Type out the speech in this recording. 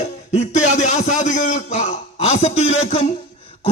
ഇത്യാദി ആസക്തിയിലേക്കും.